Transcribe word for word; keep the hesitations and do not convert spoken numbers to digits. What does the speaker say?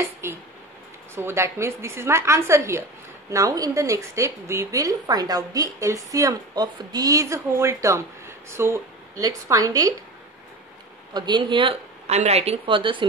A. So that means this is my answer here. Now in the next step we will find out the L C M of these whole term. So let's find it. Again here I am writing for the